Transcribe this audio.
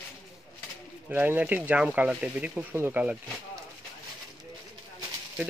রানী ঠিক জাম কালার টাইপেরই, খুব সুন্দর কালারটি।